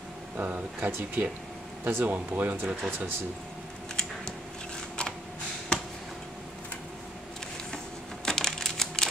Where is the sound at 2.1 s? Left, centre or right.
Right.